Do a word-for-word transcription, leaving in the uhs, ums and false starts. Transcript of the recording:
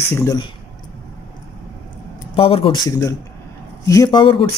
Signal, power good signal. ये power good.